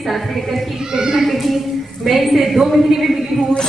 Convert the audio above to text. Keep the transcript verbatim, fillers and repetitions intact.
साथ रहकर कि कहीं ना कहीं मैं इनसे दो महीने में मिली हूँ।